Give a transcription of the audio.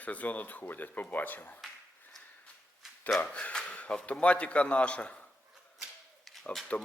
Сезон відходять, побачимо. Так, автоматика наша.